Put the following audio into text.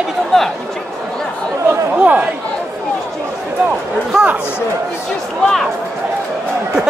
Have you done that? You've jinxed it now. What? You just jinxed the goal. How? You just laughed.